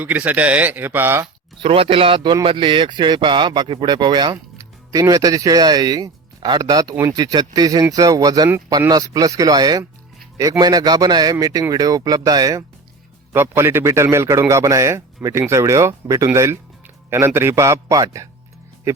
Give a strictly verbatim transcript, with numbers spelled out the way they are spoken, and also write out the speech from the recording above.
विक्रीसाठी आहे. हे पहा, सुरुवातीला दोन मधली एक शेळी पहा, बाकी पुढे पाहूया. तीन वेताची शेळी आहे ही. आठ दात, उंची छत्तीस इंच, वजन पन्नास प्लस किलो आहे. एक महिना गाभण आहे. मीटिंग व्हिडिओ उपलब्ध आहे. Top quality beetle mail कडून गाभण आहे. मीटिंगचा व्हिडिओ भेटून जाईल. यानंतर ही पहा पाट. ही.